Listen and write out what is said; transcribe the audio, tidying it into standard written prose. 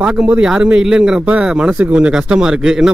பார்க்கும்போது யாருமே இல்லைங்கிறப்ப மனசுக்கு கொஞ்சம் கஷ்டமாக இருக்குது. என்ன